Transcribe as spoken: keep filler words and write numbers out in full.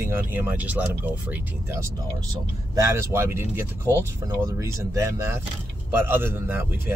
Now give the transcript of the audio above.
On him, I just let him go for eighteen thousand dollars. So that is why we didn't get the Colt, for no other reason than that. But other than that, we've had